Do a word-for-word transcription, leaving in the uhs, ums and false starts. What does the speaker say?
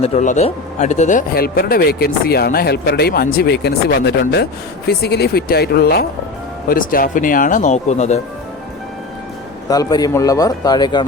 വന്നിട്ടുള്ളത്. അടുത്തത് ഹെൽപ്പറുടെ വേക്കൻസിയാണ്. ഹെൽപ്പറുടെയും അഞ്ച് വേക്കൻസി വന്നിട്ടുണ്ട്. ഫിസിക്കലി ഫിറ്റ് ആയിട്ടുള്ള ഒരു സ്റ്റാഫിനെയാണ് നോക്കുന്നത്. താല്പര്യമുള്ളവർ താഴെ കാണുന്ന.